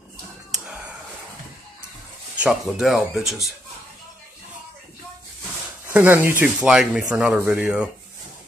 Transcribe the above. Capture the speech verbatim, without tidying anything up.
Chuck Liddell, bitches. And then YouTube flagged me for another video.